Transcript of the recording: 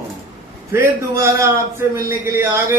फिर दोबारा आपसे मिलने के लिए आ गए।